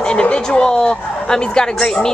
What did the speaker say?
Individual. He's got a great meet.